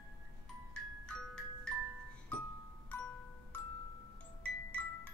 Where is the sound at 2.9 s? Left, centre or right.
Left.